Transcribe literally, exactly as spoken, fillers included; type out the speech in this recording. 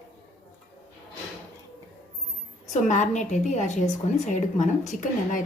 So marinate అయితే ఇలా చేసుకొని సైడ్కి మనం చికెన్ ఎలా.